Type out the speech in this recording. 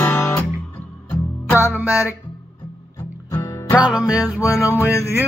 Problematic. Problem is when I'm with you.